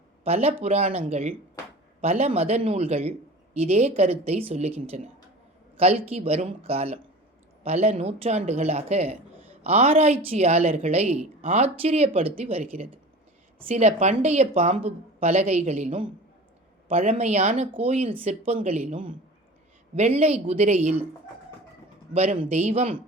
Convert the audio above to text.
பல புராணங்கள், பல மத நூல்கள் இதே கருத்தை சொல்லுகின்றன. கல்கி வரும் காலம் பல நூற்றாண்டுகளாக ஆராய்ச்சியாளர்களை ஆச்சரியப்படுத்தி வருகிறது. சில பண்டைய பாம்பு பலகைகளிலும் பழமையான கோயில் சிற்பங்களிலும் வெள்ளை குதிரையில் வரும் தெய்வம்.